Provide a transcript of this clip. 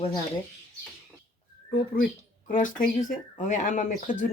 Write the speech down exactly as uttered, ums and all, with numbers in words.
વધારે. ટોપરું ક્રશ થઈ ગયું છે. હવે આમાં મેં ખજૂર.